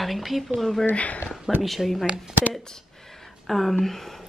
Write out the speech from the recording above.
Having people over, let me show you my fit.